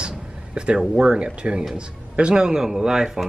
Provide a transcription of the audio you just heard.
If there were Neptunians. There's no known life on